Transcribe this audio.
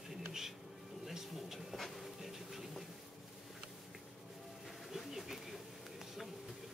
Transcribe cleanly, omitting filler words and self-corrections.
Finish. Less water, better cleaning. Wouldn't it be good if someone could